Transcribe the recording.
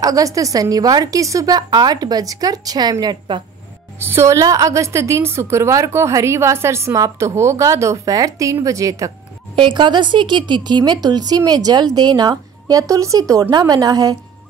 अगस्त शनिवार की सुबह 8:06 पर। 16 अगस्त दिन शुक्रवार को हरिवासर समाप्त होगा दोपहर 3 बजे तक। एकादशी की तिथि में तुलसी में जल देना या तुलसी तोड़ना मना है।